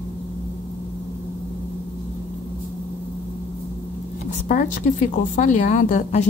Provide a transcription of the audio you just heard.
As partes que ficou falhada, a